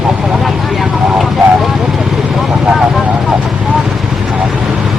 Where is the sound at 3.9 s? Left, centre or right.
Centre.